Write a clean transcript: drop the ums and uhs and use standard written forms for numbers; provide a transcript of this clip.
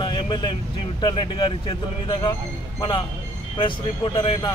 MLA G Vithal Reddy గారి చేతుల మీదుగా మన ప్రెస్ రిపోర్టర్ అయిన.